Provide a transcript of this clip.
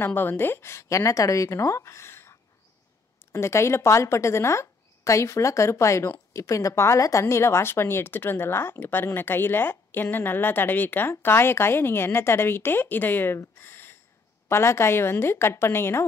நம்ம வந்து எண்ணெய் தடவிக்கணும். அந்த கையில் பால் பட்டதுன்னா கை ஃபுல்லாக கருப்பாயிடும். இப்போ இந்த பாலை தண்ணியில் வாஷ் பண்ணி எடுத்துகிட்டு வந்துடலாம். இங்கே பாருங்கள், நான் கையில் எண்ணெய் நல்லா தடவிருக்கேன். காய காய நீங்கள் எண்ணெய் தடவிக்கிட்டு இதை பலாக்காயை வந்து கட் பண்ணிங்கன்னா.